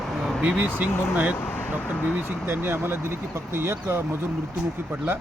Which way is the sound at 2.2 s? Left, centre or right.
Right.